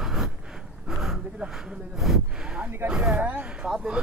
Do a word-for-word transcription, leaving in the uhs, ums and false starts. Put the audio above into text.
हाँ निकल गया है, साथ ले।